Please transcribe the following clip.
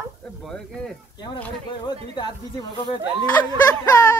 भयो के क्यामेरा भरि गयो हो, दुईटा हात बिजी भएको भए झ्याली भयो।